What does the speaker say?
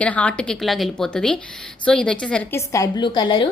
Hot cake లాగా వెళ్ళిపోతుంది. So ఇది వచ్చేసరికి sky blue colour.